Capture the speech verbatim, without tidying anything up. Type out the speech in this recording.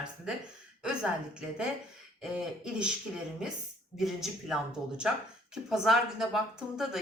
Özellikle de e, ilişkilerimiz birinci planda olacak ki pazar gününe baktığımda da.